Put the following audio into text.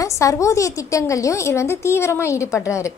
சர்வோதய திட்டங்கள்லையும் இவர் வந்து தீவிரமாக ஈடுபடுறாரு.